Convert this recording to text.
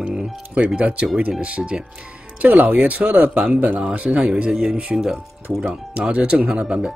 会比较久一点的时间。这个老爷车的版本啊，身上有一些烟熏的涂装，然后这是正常的版本。